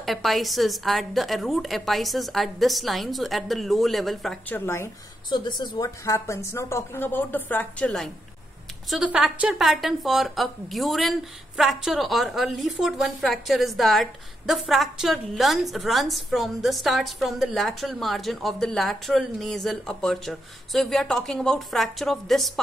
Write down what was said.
Apices at the root apices at this line, so at the low level fracture line. So this is what happens. Now talking about the fracture line. So the fracture pattern for a Guerin fracture or a Le Fort 1 fracture is that the fracture starts from the lateral margin of the lateral nasal aperture. So if we are talking about fracture of this